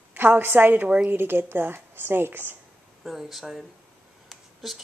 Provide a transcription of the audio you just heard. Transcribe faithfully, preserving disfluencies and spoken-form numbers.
How excited were you to get the snakes? Really excited. Just.